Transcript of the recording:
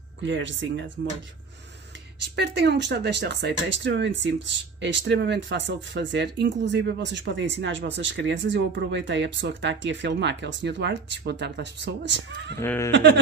Colherzinha de molho. Espero que tenham gostado desta receita. É extremamente simples, é extremamente fácil de fazer. Inclusive vocês podem ensinar às vossas crianças. Eu aproveitei a pessoa que está aqui a filmar, que é o Sr. Duarte. Diz boa tarde às pessoas.